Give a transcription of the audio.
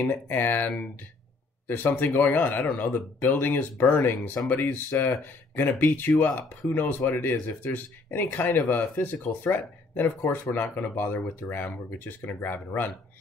And there's something going on. I don't know. The building is burning. Somebody's going to beat you up. Who knows what it is? If there's any kind of a physical threat, then of course we're not going to bother with the ram. We're just going to grab and run.